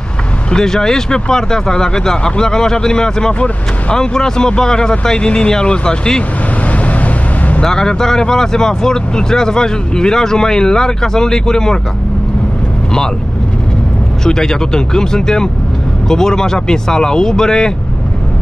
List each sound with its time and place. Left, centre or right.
0.5 s speech: centre
6.6 s vehicle: left
7.6 s speech: centre
14.2 s speech: centre